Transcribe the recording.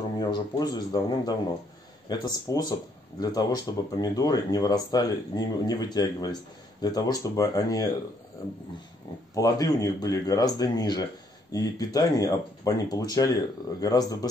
Я уже пользуюсь давным-давно. Это способ для того, чтобы помидоры не вырастали, не вытягивались, для того, чтобы плоды у них были гораздо ниже и питание они получали гораздо быстрее.